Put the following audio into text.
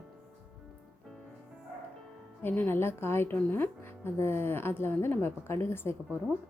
எண்ணெய் நல்லா காயிட்டோன்னா அதில் வந்து நம்ம இப்போ கடுகு சேர்க்க போகிறோம்.